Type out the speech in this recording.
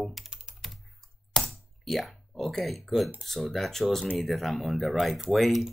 Yeah, okay, good. So that shows me that I'm on the right way.